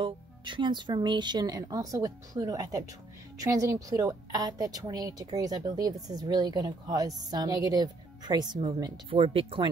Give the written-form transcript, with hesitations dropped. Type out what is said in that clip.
Transformation, and also with Pluto at that transiting Pluto at that 28 degrees, I believe this is really going to cause some negative price movement for Bitcoin.